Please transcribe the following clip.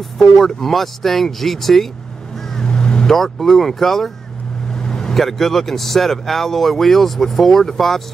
Ford Mustang GT, dark blue in color. Got a good looking set of alloy wheels with Ford, the 5